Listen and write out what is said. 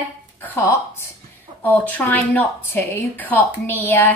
cut, or try not to cut near